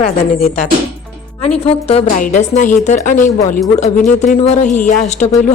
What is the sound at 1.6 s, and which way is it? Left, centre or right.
A woman's voice, left.